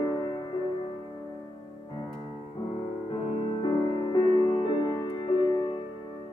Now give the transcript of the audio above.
(no speech)